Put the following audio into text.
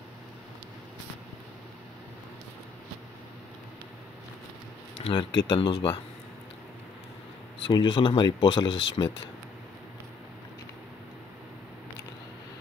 A ver qué tal nos va. Según yo son las mariposas los Schmidt.